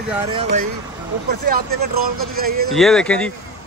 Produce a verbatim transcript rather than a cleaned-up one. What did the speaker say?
जा रहे हैं भाई, ऊपर से आते हुए ड्रोन को दिखाइएगा। ये देखें जी।